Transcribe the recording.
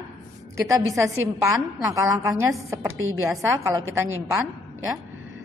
Kita bisa simpan, langkah-langkahnya seperti biasa kalau kita nyimpan ya.